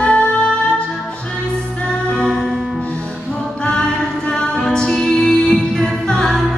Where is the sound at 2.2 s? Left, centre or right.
Centre.